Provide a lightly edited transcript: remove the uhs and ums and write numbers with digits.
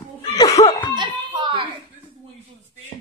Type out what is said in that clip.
It's hard. This is the one you're supposed to stand.